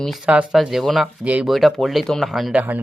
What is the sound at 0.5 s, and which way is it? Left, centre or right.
Speech, centre.